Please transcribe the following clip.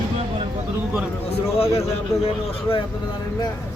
অস্ত্র পাওয়া গেছে, আপনাদের অস্ত্র আপনারা জানেন না।